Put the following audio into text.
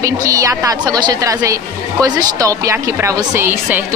Que a Tati só gosta de trazer coisas top aqui pra vocês, certo?